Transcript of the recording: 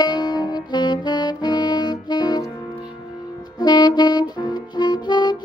(no speech)